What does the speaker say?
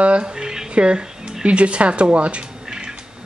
Here, you just have to watch.